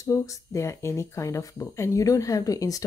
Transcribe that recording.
Books, they are any kind of book. And you don't have to install